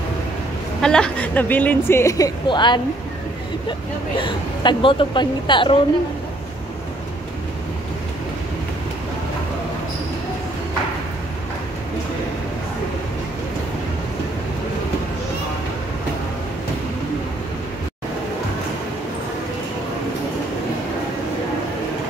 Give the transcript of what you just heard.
Hala, nabilin si Kuan. Tagbaw tong pangita ron.